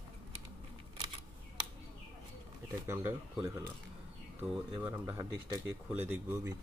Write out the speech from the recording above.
এটাকে আমরা খুলে ফেললাম। তো এবার আমরা হার্ড ডিস্কটাকে খুলে দেখব।